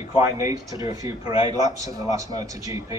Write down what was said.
Quite neat to do a few parade laps at the last MotoGP.